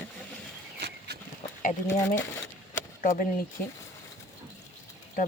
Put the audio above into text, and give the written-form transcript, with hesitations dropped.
অ্যাডিনিয়ামের টবের নিচে।